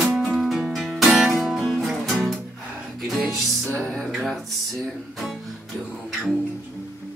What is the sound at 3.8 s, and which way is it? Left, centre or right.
Music, centre.